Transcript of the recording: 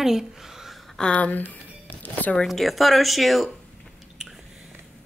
Ready. So we're gonna do a photo shoot.